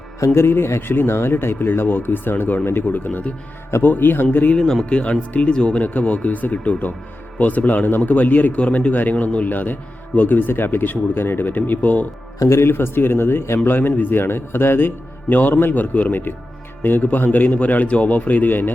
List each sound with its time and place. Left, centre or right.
0.3 s a man's voice: left
4.5 s speech: centre
4.9 s speech: left
5.8 s a man's voice: left
12.5 s a man's voice: left
12.7 s a man's voice: left
13.7 s a man's voice: left